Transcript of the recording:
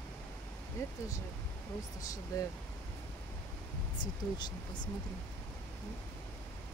Это же просто шедевр. Цветочный, посмотри.